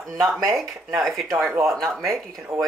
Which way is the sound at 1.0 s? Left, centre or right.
Centre.